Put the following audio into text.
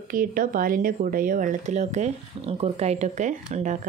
കുറുക്കിയിട്ടോ പാലിന്റെ കൂടെയോ വെള്ളത്തിലൊക്കെ കുറുക്കായിട്ടൊക്കെ ഉണ്ടാക്കാം.